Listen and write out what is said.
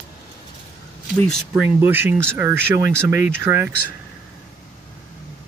Leaf spring bushings are showing some age cracks.